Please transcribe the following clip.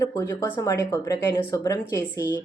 పూజ కోసం వాడే కొబ్బరికాయను శుభ్రం చేసి.